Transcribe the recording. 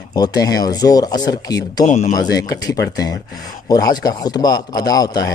होते हैं और ज़ोहर असर की दोनों नमाज़ें इकट्ठी पढ़ते हैं और हज का खुतबा अदा होता है।